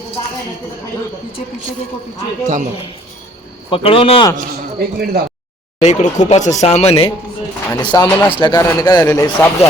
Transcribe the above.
थांबा. पकडो ना. एक मिनिट थांबा. इकडं खूप असं सामान आहे आणि सामान असल्या कारणाने काय झालेलं आहे, साप.